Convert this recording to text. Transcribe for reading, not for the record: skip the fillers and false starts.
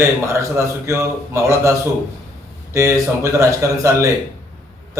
महाराष्ट्रात असो किंवा मावळात असो, ते संपवायचं राजकारण चाललंय.